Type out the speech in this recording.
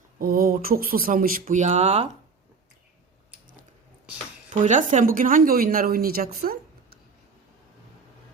Oo, çok susamış bu ya. Poyraz, sen bugün hangi oyunlar oynayacaksın?